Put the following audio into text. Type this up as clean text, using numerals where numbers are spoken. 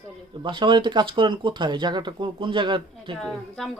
বাসা বাড়িতে কাজ করেন কোথায়? জায়গাটা কোন জায়গা থেকে?